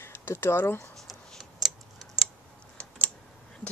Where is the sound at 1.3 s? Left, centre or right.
Centre.